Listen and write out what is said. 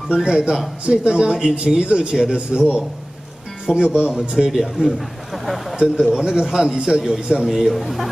风太大，所以大家我们引擎一热起来的时候，风又把我们吹凉了。真的，我那个汗一下有一下没有。